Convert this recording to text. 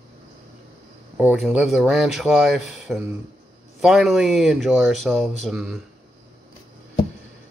Where we can live the ranch life and finally enjoy ourselves and